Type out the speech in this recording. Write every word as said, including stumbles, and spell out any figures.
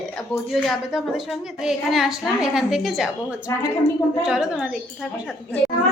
বৌদিও যাবে তো আমাদের সঙ্গে, তাই এখানে আসলাম, এখান থেকে যাবো হচ্ছে। চলো তোমরা দেখতে থাকো, সাথে থাকো।